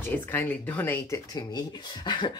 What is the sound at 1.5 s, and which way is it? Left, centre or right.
Speech, left.